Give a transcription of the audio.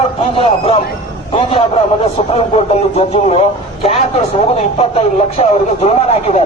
PJ Abraham ಅಂದ್ರೆ supreme court ಅಲ್ಲಿ ಜಡ್ಜಿಗಳು ಕ್ಯಾಕರ್ಸ್ ಹೋಗುದು 25 ಲಕ್ಷ ಅವರಿಗೆ ಜುಲ್ಮಾನ ಹಾಕಿದ್ದಾರೆ.